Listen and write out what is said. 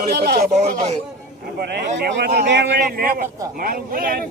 50 52 ભાઈ. લેવા તો દે. મારું.